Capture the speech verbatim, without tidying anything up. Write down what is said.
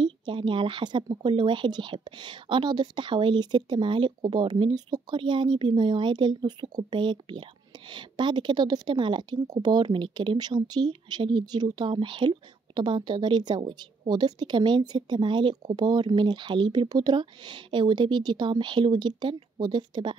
يعني على حسب ما كل واحد يحب. أنا ضفت حوالي ست معالق كبار من السكر، يعني بما يعادل نص كوباية كبيرة. بعد كده ضفت معلقتين كبار من الكريم شانتيه عشان يديله طعم حلو، وطبعا تقدري تزودي. وضفت كمان ست معالق كبار من الحليب البودرة، وده بيدي طعم حلو جدا. وضفت بقى.